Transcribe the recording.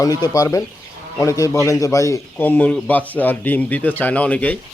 নিতে পারবেন। অনেকেই বলেন যে ভাই কম বাচ্চা ডিম দিতে চায় না অনেকেই।